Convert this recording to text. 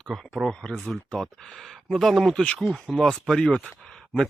Про результат. На даному точку у нас період не